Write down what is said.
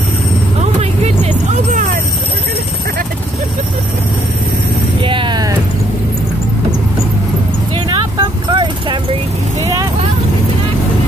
Oh my goodness. Oh God. We're gonna crash. Yeah. Do not bump cars, Tambry. You see that? Well, if it's an accident.